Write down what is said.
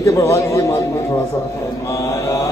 बढ़वा दीजिए माध्यम में थोड़ा सा।